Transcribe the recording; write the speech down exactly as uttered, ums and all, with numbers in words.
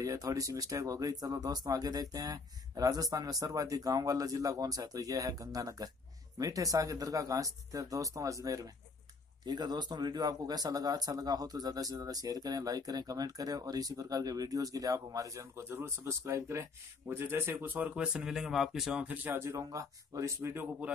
ये थोड़ी सी मिस्टेक हो गई। चलो दोस्तों आगे देखते हैं। राजस्थान में सर्वाधिक गांव वाला जिला कौन सा है? तो यह है गंगानगर। मीठे शाह की दरगाह कहाँ स्थित है दोस्तों? अजमेर में। ठीक है दोस्तों, वीडियो आपको कैसा लगा? अच्छा लगा हो तो ज्यादा से ज्यादा शेयर करें, लाइक करें, कमेंट करें और इसी प्रकार के वीडियोस के लिए आप हमारे चैनल को जरूर सब्सक्राइब करें। मुझे जैसे कुछ और क्वेश्चन मिलेंगे मैं आपकी सेवा में फिर से हाजिर होऊंगा और इस वीडियो को पूरा।